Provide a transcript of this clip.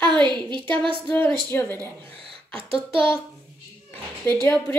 Ahoj, vítám vás do dnešního videa. A toto video bude